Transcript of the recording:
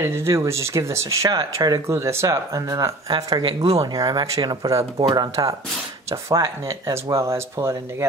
To do was just give this a shot, try to glue this up, and then after I get glue on here, I'm actually going to put a board on top to flatten it as well as pull it in together.